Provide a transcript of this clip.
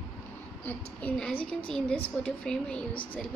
As you can see in this photo frame, I used silver.